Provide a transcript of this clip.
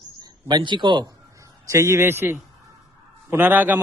బంచికో చెయ్యి వేసి పునరాగమ.